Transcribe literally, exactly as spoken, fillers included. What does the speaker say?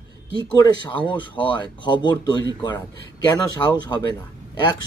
কি করে সাহস হয় খবর তৈরি করার? কেন সাহস হবে না? এক।